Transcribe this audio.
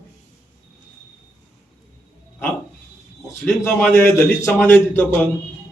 हा मुस्लिम समाज आहे, दलित समाज आहे तिथं पण.